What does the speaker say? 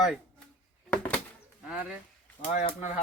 ভাই। আরে। ভাই, আপনার।